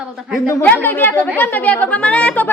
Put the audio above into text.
হিন্দু কেমনে বিয়া করবে, কেমনে বিয়া করবে? মানে এত।